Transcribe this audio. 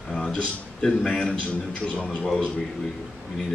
Just didn't manage the neutral zone as well as we needed.